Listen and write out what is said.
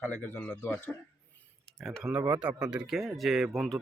খালেকের জন্য দোয়া চাই। ধন্যবাদ আপনাদেরকে যে বন্ধু।